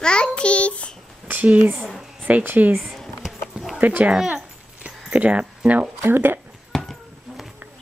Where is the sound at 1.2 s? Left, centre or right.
Right.